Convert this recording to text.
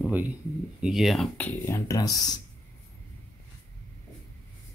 वही ये आपकी एंट्रेंस।